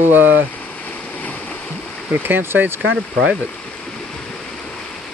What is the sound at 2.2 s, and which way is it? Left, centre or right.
Speech, right.